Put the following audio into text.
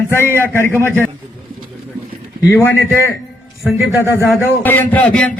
यांचाही या कार्यक्रमाचे युवा नेते संदीप दादा जाधव, यंत्र अभियंता.